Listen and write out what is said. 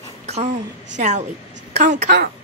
Calm, Sally. Calm, calm.